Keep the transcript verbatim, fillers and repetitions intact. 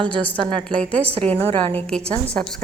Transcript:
చూస్తున్నట్లయితే శ్రీను రాణి kitchen subscribe.